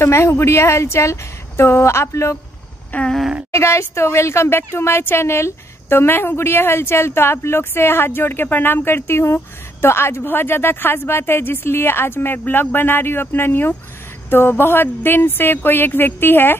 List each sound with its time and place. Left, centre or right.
0.0 s speech: left
2.9 s a sound: left
3.5 s speech: left